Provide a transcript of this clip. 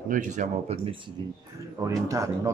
Noi ci siamo permessi di orientare i nostri